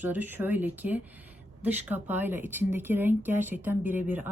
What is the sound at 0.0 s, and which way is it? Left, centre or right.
Speech, centre.